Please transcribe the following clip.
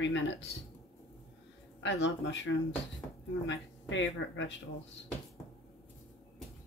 Minutes. I love mushrooms. One of my favorite vegetables.